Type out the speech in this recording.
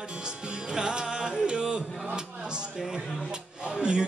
Speak, I understand. You.